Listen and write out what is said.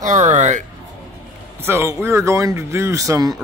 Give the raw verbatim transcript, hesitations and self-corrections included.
All right, so we are going to do some